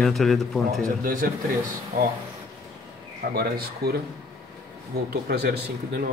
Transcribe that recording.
Ali do ponteiro. Ó, 02, 03, ó. Agora a escura voltou para 05 de novo.